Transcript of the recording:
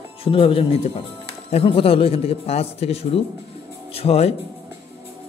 সুন্দরভাবে যেন নিতে পারো। এখন কথা হলো এখান থেকে 5 থেকে শুরু, 6।